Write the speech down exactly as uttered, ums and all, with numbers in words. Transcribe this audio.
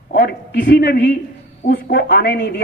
और किसी ने भी उसको आने नहीं दिया।